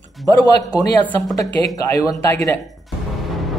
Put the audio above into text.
ಬರುವ ಕೊನೆಯ ಸಂಪುಟಕ್ಕೆ ಕಾಯುವಂತಾಗಿದೆ.